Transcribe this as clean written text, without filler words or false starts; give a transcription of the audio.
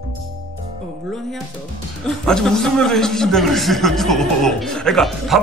물론 해야죠. 아주 웃으면서 해주신다 그랬어요 또. 그러니까.